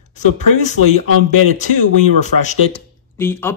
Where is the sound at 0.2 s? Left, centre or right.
Centre.